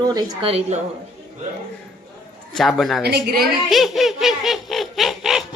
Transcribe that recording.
Storage કરી લો. ચા બનાવે છે. ગ્રેવી.